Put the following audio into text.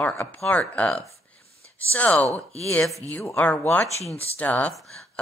Are a part of. So if you are watching stuff